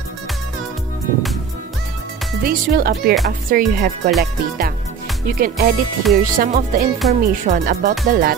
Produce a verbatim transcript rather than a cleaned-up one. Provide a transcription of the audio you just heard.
This will appear after you have collect data. You can edit here some of the information about the lot.